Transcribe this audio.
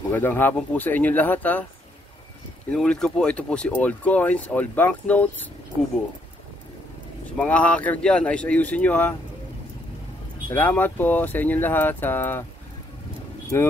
Magandang hapon po sa inyo lahat ha. Inuulit ko po, ito po si Old Coins, Old Banknotes, Kubo. Sa mga hacker dyan, ayos-ayusin nyo ha. Salamat po sa inyong lahat sa